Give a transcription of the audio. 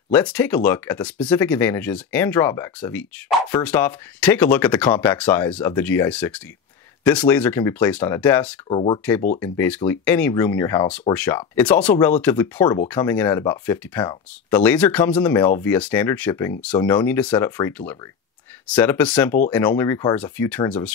Let's take a look at the specific advantages and drawbacks of each. First off, take a look at the compact size of the GI60. This laser can be placed on a desk or work table in basically any room in your house or shop. It's also relatively portable, coming in at about 50 pounds. The laser comes in the mail via standard shipping, so no need to set up freight delivery. Setup is simple and only requires a few turns of a